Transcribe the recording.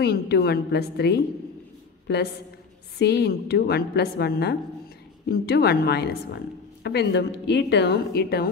Into 1 plus 3 plus c into 1 plus 1 into 1 minus 1. അപ്പോൾ എന്തും ഈ ടേമും ഈ ടേമും.